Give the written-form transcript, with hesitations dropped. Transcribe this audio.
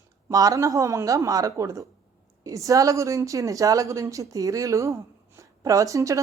మారణహోమంగా మారకూడదు. ఇజాల గురించి, నిజాల గురించి థియరీలు ప్రవచించడం.